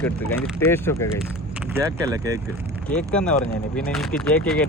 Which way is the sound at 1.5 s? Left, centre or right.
Centre.